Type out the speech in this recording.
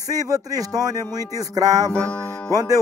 Tristonha, muito escrava. Quando eu